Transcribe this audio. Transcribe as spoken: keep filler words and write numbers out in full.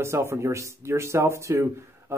Self from your, yourself to